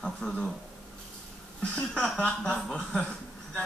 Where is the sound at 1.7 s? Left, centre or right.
Left.